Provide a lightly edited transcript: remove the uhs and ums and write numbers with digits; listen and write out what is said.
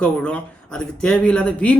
விழும். அதுக்கு தேவையில்லாத வீண்.